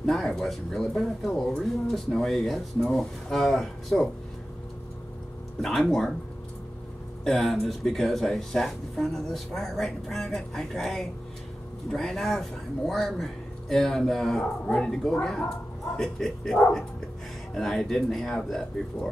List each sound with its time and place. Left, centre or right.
0.0 s speech: centre
5.6 s speech: centre
7.2 s speech: centre